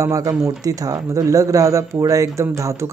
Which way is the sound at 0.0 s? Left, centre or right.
Right.